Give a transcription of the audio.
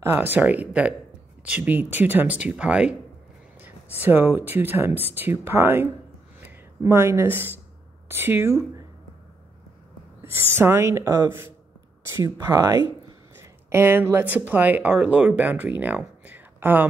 Sorry, that should be 2 times 2 pi. So 2 times 2 pi minus 2 sine of 2 pi. And let's apply our lower boundary now.